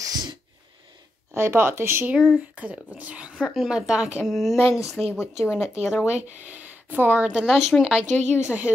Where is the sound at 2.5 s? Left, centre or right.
Right.